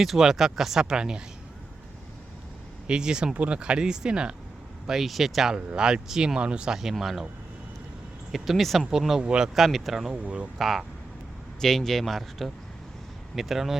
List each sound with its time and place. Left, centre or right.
0.0 s speech: centre
2.8 s speech: centre
4.9 s speech: centre
6.7 s speech: centre
8.3 s speech: centre
9.6 s speech: centre
10.1 s speech: centre
10.6 s speech: centre